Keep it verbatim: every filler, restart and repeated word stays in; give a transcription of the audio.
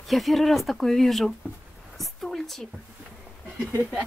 Я первый раз такое вижу. Стульчик.